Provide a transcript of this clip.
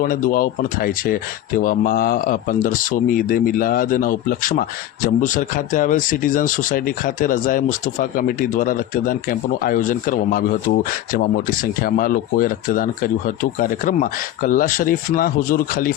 અને દુઆઓ પણ થાય છે. તેવામાં 1500મી ઈદે મિલાદના ઉપલક્ષમાં જંબુસર ખાતે આવેલ સિટીઝન સોસાયટી ખાતે રઝાએ મુસ્તફા કમિટી દ્વારા રક્તદાન કેમ્પનું આયોજન કરવામાં આવ્યું હતું, જેમાં મોટી સંખ્યામાં લોકોએ રક્તદાન કર્યું હતું. કાર્યક્રમમાં કલ્લા શરીફના હુઝુર ખલીફા.